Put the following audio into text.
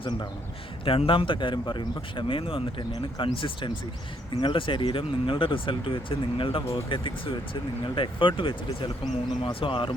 ഉണ്ടാവണം. രണ്ടാമത്തെ കാര്യം പറയുമ്പോൾ ക്ഷമയെന്ന് വന്നിട്ട് തന്നെയാണ് കൺസിസ്റ്റൻസി. നിങ്ങളുടെ ശരീരം നിങ്ങളുടെ റിസൾട്ട് വെച്ച്, നിങ്ങളുടെ വർക്ക് എത്തിക്സ് വെച്ച്, നിങ്ങളുടെ എഫേർട്ട് വെച്ചിട്ട് ചിലപ്പോൾ 3 മാസം 6